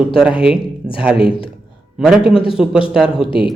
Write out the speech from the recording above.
उत्तर आहे झालेत. मराठीमध्ये सुपरस्टार होते.